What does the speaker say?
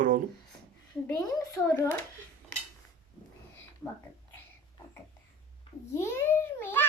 Oğlum. Benim sorum, bakın, bakın. 20.